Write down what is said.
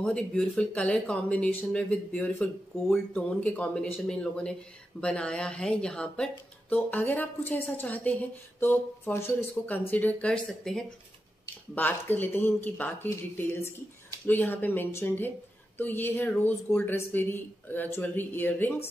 बहुत ही beautiful colour combination में with beautiful gold tone के कॉम्बिनेशन में इन लोगों ने बनाया है यहाँ पर। तो अगर आप कुछ ऐसा चाहते हैं तो फॉर श्योर इसको कंसिडर कर सकते हैं। बात कर लेते हैं इनकी बाकी डिटेल्स की जो यहाँ पे मेंशन्ड है। तो ये है rose gold raspberry jewellery earrings.